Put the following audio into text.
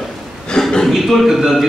Не только до